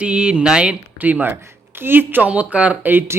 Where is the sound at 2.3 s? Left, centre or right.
Right.